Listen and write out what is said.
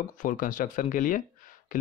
For construction के लिए।